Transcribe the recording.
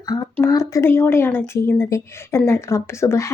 ആത്മാർത്ഥതയോടെയാണ് ചെയ്യുന്നത്. എന്നാൽ റബ്ബ്.